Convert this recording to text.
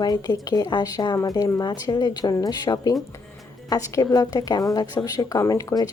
বাড়ি থেকে আসা আমাদের মা ছেলের জন্য শপিং। আজকের ব্লগটা কেমন লাগছে অবশ্যই কমেন্ট করে।